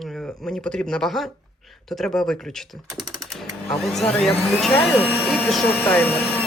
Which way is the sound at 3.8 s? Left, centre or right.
Centre.